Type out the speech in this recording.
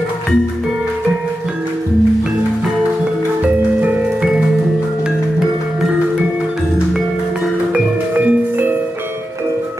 (no speech)